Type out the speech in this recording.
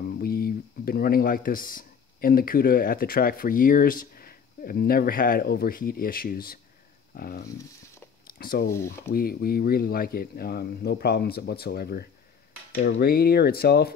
We've been running like this in the Cuda at the track for years. I've never had overheat issues. So we really like it. No problems whatsoever. The radiator itself